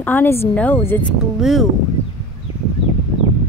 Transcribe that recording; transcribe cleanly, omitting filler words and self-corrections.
On his nose, it's blue.